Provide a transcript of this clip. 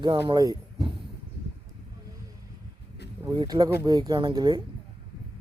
നമ്മളെ വീട്ടിലൊക്കെ ഉപയോഗിക്കുകയാണെങ്കിൽ.